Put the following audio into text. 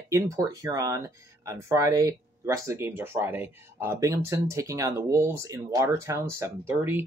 In Port Huron on Friday. The rest of the games are Friday. Binghamton taking on the Wolves in Watertown, 7:30.